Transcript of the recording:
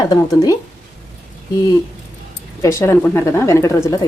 అర్థమవుతుంది. ఈ స్పెషల్ అనుకుంటున్నారు కదా, వెనకటి రోజుల్లో.